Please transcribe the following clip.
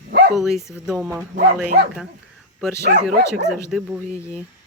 Колись вдома маленька. Перший огірочок завжди був її.